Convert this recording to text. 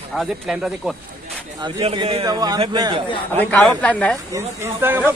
আজি প্লেনটো আজি ক'ত? আজি কাৰো প্লেন নাই। ইনষ্টাগ্ৰামত।